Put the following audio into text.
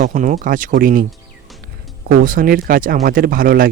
কখনো কাজ করিনি। কৌশানির কাজ আমাদের ভালো লাগে।